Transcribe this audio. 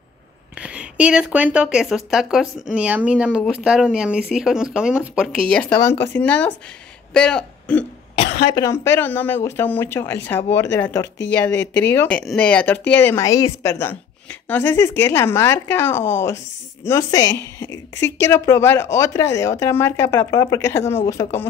Y les cuento que esos tacos ni a mí no me gustaron, ni a mis hijos nos comimos porque ya estaban cocinados. Pero, ay, perdón, pero no me gustó mucho el sabor de la tortilla de trigo, de la tortilla de maíz, perdón. No sé si es que es la marca o no sé. Sí quiero probar otra de otra marca para probar porque esa no me gustó cómo